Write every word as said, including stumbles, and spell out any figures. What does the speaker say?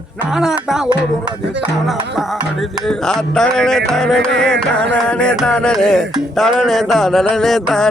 நானா தான் ஓடுறது தானா தான் ஆடுது. தானே தானே தானே தானே தானே தானே.